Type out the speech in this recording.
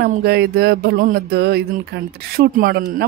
ನಮ್ಗೆ ಇದು ಬಲೂನದ್ದು ಇದನ್ನ ಕಾಣ್ತ್ರಿ, ಶೂಟ್ ಮಾಡೋಣ.